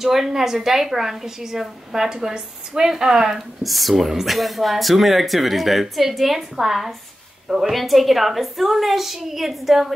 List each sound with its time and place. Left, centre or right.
0.0 s a woman's voice: centre
3.6 s a woman's voice: centre